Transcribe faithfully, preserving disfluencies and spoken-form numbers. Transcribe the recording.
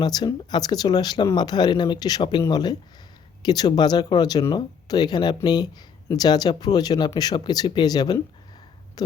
আছেন? আজকে চলে আসলাম মাতাহারি নামে একটি শপিং মলে কিছু বাজার করার জন্য। তো এখানে আপনি যা যা প্রয়োজন আপনি সব কিছুই পেয়ে যাবেন। তো।